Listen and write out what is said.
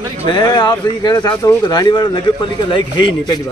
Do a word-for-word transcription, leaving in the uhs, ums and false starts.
मैं आपसे ये कहना चाहता हूँ कि रानीवाड़ा नगर पालिका लायक है ही नहीं, पहली बात।